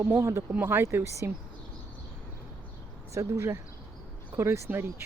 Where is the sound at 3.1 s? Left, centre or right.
Right.